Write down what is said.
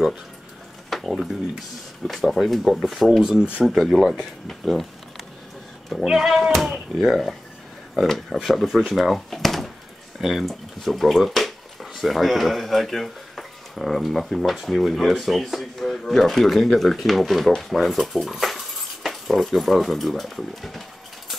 Got all the goodies, good stuff. I even got the frozen fruit that you like. That one. Yay! Yeah. Anyway, I've shut the fridge now. And it's your brother. Say hi, Peter. Hi, Kim. Nothing much new in here, so yeah, Peter, can you get the key and open the door? My hands are full. Your brother's gonna do that for you.